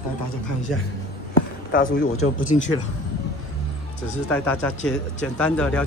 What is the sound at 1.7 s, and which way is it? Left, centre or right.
Speech, left.